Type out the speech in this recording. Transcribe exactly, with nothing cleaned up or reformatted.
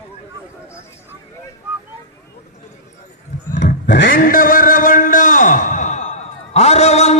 రెండవ రౌండ్ ఆరు.